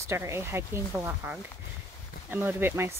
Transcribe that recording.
Start a hiking vlog and motivate myself.